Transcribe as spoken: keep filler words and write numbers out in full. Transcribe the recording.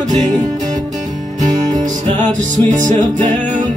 Slide your sweet self down.